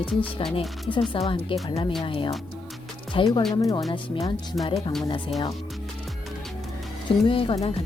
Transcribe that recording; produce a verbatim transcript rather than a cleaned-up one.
늦은 시간에 해설사와 함께 관람해야 해요. 자유관람을 원하시면 주말에 방문하세요. 종묘에 관한.